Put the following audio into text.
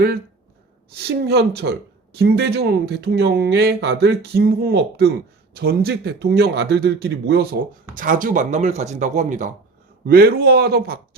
심현철, 김대중 대통령의 아들 김홍업 등 전직 대통령 아들들끼리 모여서 자주 만남을 가진다고 합니다. 외로워하던